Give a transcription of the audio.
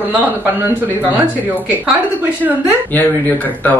தான் வந்து பண்ணுன்னு சொல்லியிருக்காங்க. சரி, ஓகே. அடுத்த கொஸ்டின் வந்து ஏன் வீடியோ கரெக்டா